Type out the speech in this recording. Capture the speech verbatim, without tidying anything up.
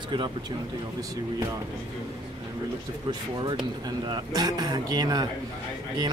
It's a good opportunity. Obviously, we uh, we look to push forward and, and uh, gain a gain.